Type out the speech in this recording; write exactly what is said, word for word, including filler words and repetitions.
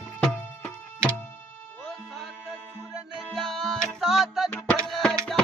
ओ सात सुरन जा सात।